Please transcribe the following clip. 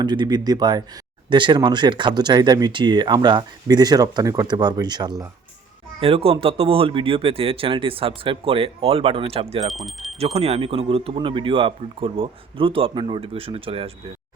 যদি বৃদ্ধি পায়, দেশের মানুষের খাদ্য চাহিদা মিটিয়ে আমরা বিদেশে রপ্তানি করতে পারবো ইনশাল্লাহ। এরকম তথ্যবহুল ভিডিও পেতে চ্যানেলটি সাবস্ক্রাইব করে অল বাটনে চাপ দিয়ে রাখুন। যখনই আমি কোনো গুরুত্বপূর্ণ ভিডিও আপলোড করব, দ্রুত আপনার নোটিফিকেশনে চলে আসবে।